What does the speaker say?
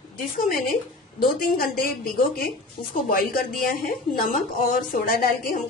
जिसको मैंने 2-3 घंटे भिगो के उसको बॉईल कर दिया है। नमक और सोडा डाल के हम।